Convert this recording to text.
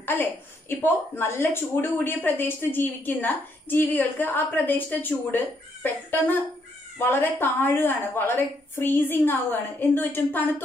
അല്ലെ? ഇപ്പോ നല്ല ചൂട് കൂടിയ പ്രദേശത്ത് ജീവിക്കുന്ന ജീവികൾക്ക് ആ പ്രദേശത്തെ ചൂട് പെട്ടെന്ന് വളരെ താഴുകയാണ്, വളരെ ഫ്രീസിങ് ആവുകയാണ്. എന്തു പറ്റും? തണുത്തു.